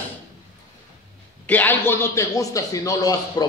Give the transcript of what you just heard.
Que algo no te gusta si no lo has probado.